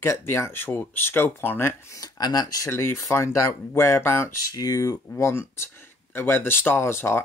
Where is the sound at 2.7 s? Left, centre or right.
Left.